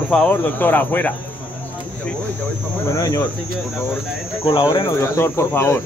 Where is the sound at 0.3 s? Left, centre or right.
Left.